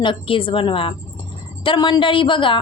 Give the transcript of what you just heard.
नक्कीच बनवा. तर मंडळी बघा.